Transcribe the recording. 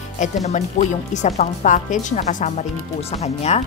Ito naman po yung isa pang package na kasama rin po sa kanya.